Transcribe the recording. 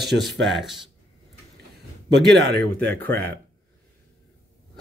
Just facts. But get out of here with that crap.